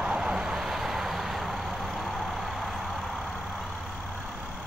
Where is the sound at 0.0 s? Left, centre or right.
Centre.